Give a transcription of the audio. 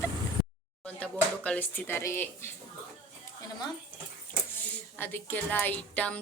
ಅಂತ ಬೋಂಡು ಕಳಿಸ್ತಿದ್ದಾರೆ. ಏನಮ್ಮ, ಅದಕ್ಕೆಲ್ಲ ಐಟಮ್.